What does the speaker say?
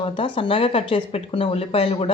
తర్వాత సన్నగా కట్ చేసి పెట్టుకున్న ఉల్లిపాయలు కూడా.